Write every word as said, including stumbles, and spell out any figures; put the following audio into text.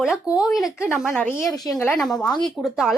கோவிலுக்கு நம்ம நிறைய விஷயங்களை நம்ம வாங்கி கொடுத்தாலும்.